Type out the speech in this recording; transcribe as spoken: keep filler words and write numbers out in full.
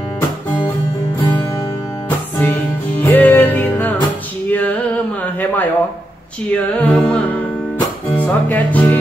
Sei que ele não te ama, Ré maior, te ama, só quer te